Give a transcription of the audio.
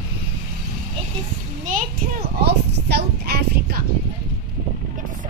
It is native of South Africa. It is